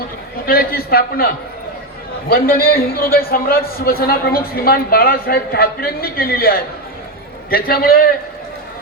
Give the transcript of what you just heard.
पुतळ्याची स्थापना वंदनीय हिंदुहृदय सम्राट शिवसेना प्रमुख श्रीमान बाळासाहेब ठाकरेंनी केलेली आहे. त्याच्यामुळे.